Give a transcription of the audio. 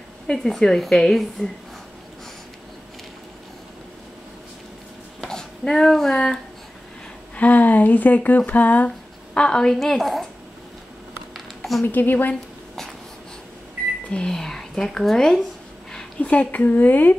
It's a silly face. Noah. Hi, is that good, Pup? Uh-oh, he missed. Let me give you one. There, is that good? Is that good?